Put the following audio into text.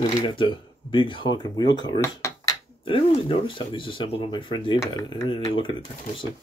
Then we got the big honking wheel covers. I never really noticed how these assembled when my friend Dave had it. I didn't really look at it that closely.